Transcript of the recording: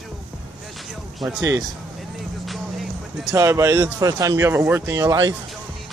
Martise, you tell everybody this is the first time you ever worked in your life?